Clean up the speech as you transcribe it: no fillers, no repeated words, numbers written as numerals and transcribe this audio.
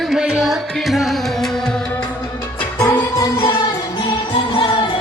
பெருமையாக்கினார்.